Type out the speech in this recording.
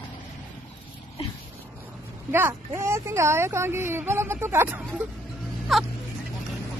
Ga, singa, ya kangi, bala matu kat.